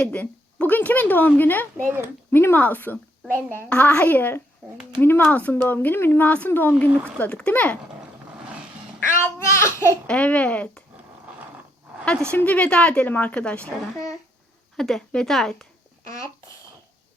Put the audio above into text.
Edin. Bugün kimin doğum günü? Benim. Minnie Mouse'un. Benim. Hayır. Minnie Mouse'un doğum günü. Minnie Mouse'un doğum gününü kutladık, değil mi? Anne. Evet. Hadi şimdi veda edelim arkadaşlara. Hadi veda et. Evet.